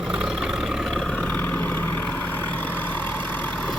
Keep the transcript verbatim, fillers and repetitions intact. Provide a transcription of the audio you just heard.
(no speech)